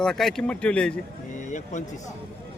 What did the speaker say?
दादा, काय किंमत ठेवली याची? 1.25.